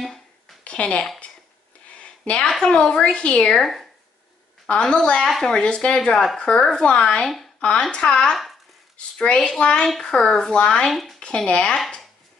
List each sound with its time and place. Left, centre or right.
0.7 s a woman's voice: left
3.5 s speech: centre
4.6 s a woman's voice: left
9.8 s speech: centre
10.9 s speech: centre
11.1 s speech: centre